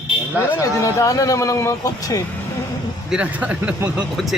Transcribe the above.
Meron nga, dinadaanan naman ng mga kotse. Dinadaan ng mga kotse.